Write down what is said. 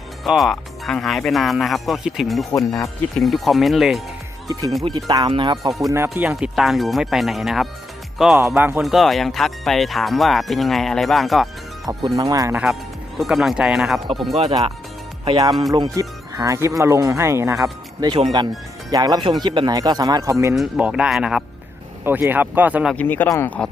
ก็ห่างหายไปนานนะครับ ก็คิดถึงทุกคนนะครับ คิดถึงทุกคอมเมนต์เลย คิดถึงผู้ติดตามนะครับ ขอบคุณนะครับที่ยังติดตามอยู่ไม่ไปไหนนะครับ ก็บางคนก็ยังทักไปถามว่าเป็นยังไงอะไรบ้างก็ขอบคุณมากๆนะครับ ทุกกำลังใจนะครับผมก็จะ พยายามลงคลิปหาคลิปมาลงให้นะครับ ได้ชมกัน อยากรับชมคลิปแบบไหนก็สามารถคอมเมนต์บอกได้นะครับ โอเคครับ ก็สำหรับคลิปนี้ก็ต้องขอ